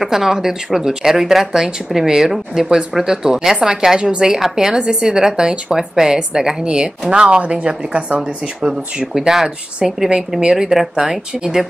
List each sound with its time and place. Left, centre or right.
0.0 s a woman's voice: centre; by 8.2 s right
8.2 s speech: centre
10.5 s speech: centre